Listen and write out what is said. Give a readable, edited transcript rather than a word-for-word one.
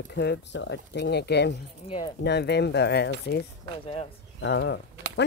Kerbside thing again. Yeah. November ours is. So is ours. Oh.